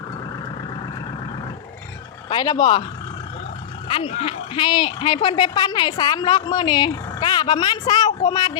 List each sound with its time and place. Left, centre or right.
2.3 s speech: centre
3.8 s speech: left